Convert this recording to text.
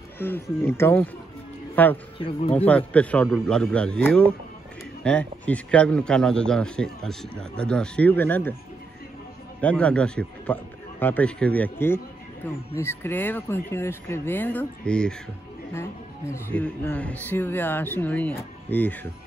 Então, vamos falar com o pessoal lá do Brasil, né? Se inscreve no canal da dona Silvia, né? Da dona Silvia. Fala para escrever aqui. Então, escreva, continue escrevendo. Isso. Né? Silvia, a senhorinha. Isso.